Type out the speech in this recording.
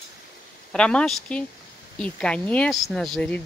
Ромашки. И, конечно же,